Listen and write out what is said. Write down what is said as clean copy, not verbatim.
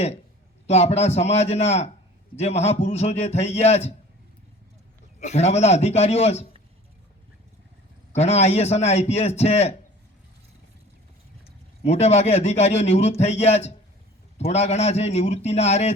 તો આપણા સમાજના જે મહાપુરુષો જે થઈ ગયા છે, ઘણા બધા અધિકારીઓ છે, ઘણા આઈએએસ અને આઈપીએસ છે, મોટે ભાગે અધિકારીઓ નિવૃત્ત થઈ ગયા છે, થોડા ઘણા છે નિવૃત્તિના આરે.